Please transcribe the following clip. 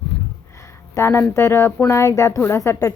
त्यानंतर पुन्हा एकदा थोडासा टच.